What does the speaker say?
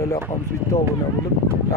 Yoqamiz bitta obuna bo'lib.